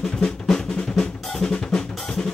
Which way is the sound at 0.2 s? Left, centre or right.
Centre.